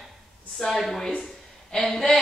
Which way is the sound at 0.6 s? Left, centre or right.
Centre.